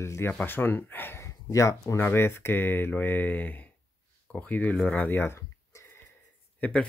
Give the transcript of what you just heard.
Diapasón ya una vez que lo he cogido y lo he radiado. He